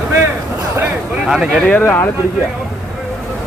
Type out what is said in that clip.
ആണ് ചെറിയ ആളെ പിടിക്കുക.